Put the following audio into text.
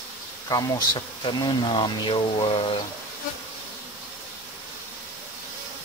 Cam o săptămână am eu.